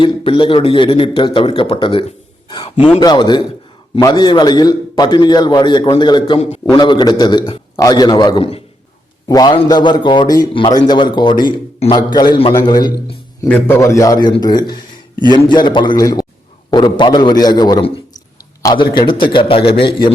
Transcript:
பிள்ளைகளுடைய இடைநிற்றல் தவிர்க்கப்பட்டது. மூன்றாவது, மதிய வேளையில் பட்டினியால் வாடிய குழந்தைகளுக்கும் உணவு கிடைத்தது ஆகியனவாகும். வாழ்ந்தவர் கோடி மறைந்தவர் கோடி, மக்களில் மனங்களில் நிற்பவர் யார் என்று எம்ஜிஆர் பாடல்களில் ஒரு பாடல் வரியாக வரும். அதற்கு எடுத்துக்காட்டாகவே எம்.